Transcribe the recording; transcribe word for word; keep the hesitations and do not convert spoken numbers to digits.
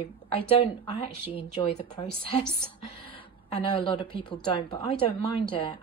I don't, I actually enjoy the process. I know a lot of people don't, but I don't mind it.